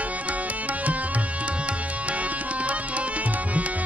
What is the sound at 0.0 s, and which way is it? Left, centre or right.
Music, right.